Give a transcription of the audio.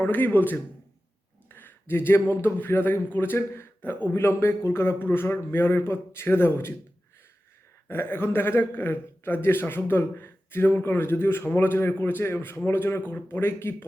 অনেকেই বলছেন যে যে মন্তব্য ফিরহাদ হাকিম করেছেন তার অবিলম্বে কলকাতা পুরসভার মেয়রের পদ ছেড়ে দেওয়া উচিত। এখন দেখা যাক, রাজ্যের শাসক দল তৃণমূল কংগ্রেস যদিও সমালোচনা করেছে এবং সমালোচনা পরে কি।